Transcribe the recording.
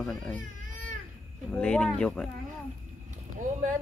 សឹងអីមកលេងនឹងយប់។